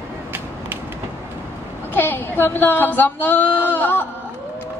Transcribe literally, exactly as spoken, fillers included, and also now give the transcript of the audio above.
오케이. 감사합니다. 감사합니다.